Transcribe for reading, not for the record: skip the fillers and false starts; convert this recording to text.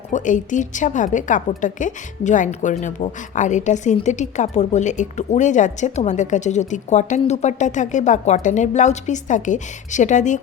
এই তিরছাভাবে কাপড়টাকে জয়েন্ট করে নেব। আর এটা সিনথেটিক কাপড় বলে একটু উড়ে যাচ্ছে। তোমাদের কাছে যদি কটন দুপাট্টা থাকে বা কটনের ব্লাউজ পিস থাকে সেটা দিয়ে।